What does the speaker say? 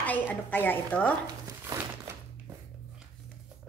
Ay, ano kaya ito?